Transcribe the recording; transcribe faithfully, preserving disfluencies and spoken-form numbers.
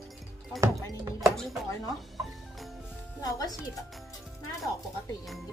เราส่งไปในนี้แล้วเรียบร้อยเนาะ เราก็ฉีดแบบหน้าดอกปกติอย่างนี้